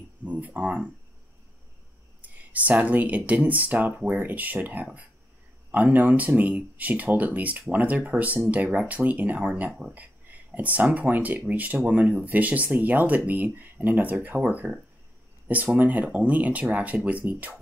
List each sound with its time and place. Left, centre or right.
0.2 s speech: right
2.2 s speech: right
9.9 s speech: right